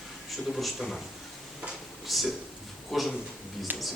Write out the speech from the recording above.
Щодо бурштина, кожен бізнес.